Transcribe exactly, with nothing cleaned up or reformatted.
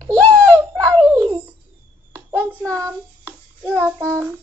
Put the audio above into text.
Yay, floaties! Thanks, Mom. You're welcome.